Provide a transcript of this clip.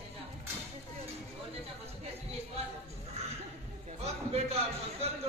बस बेटा, मसल।